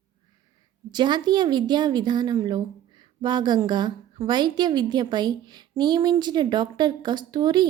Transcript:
జాతీయ విద్యా విధానంలో భాగంగా వైద్య విద్యపై నియమించిన డాక్టర్ కస్తూరి.